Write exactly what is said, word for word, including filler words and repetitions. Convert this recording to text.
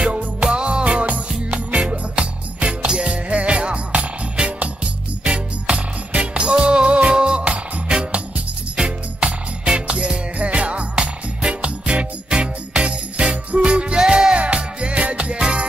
Don't want you. Yeah. Oh. Yeah. Ooh, yeah, yeah, yeah.